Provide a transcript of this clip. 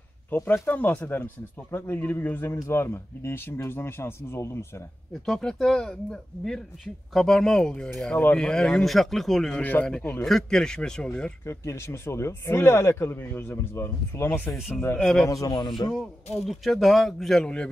Topraktan bahseder misiniz? Toprakla ilgili bir gözleminiz var mı? Bir değişim gözleme şansınız oldu mu sene? Toprakta bir şey, kabarma oluyor yani. Kabarma, yani yumuşaklık oluyor yani. Yumuşaklık oluyor. Kök gelişmesi oluyor. Kök gelişmesi oluyor. Suyla alakalı bir gözleminiz var mı? Sulama sayısında, Evet, sulama zamanında. Su oldukça daha güzel oluyor.